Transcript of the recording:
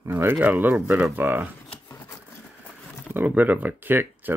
Now they got a little bit of a kick to